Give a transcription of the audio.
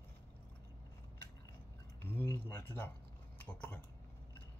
맛있다. 고추가.